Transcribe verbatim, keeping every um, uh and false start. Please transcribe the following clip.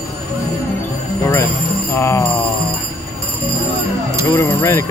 Go red. Ah. If it would have been red, it could.